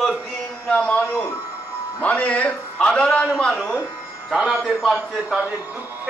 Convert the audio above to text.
দিন না মানুষ, মানে সাধারণ মানুষ জানাতে পারছে তাদের দুঃখের।